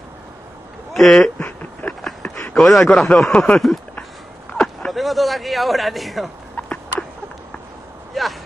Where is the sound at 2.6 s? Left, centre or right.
Centre.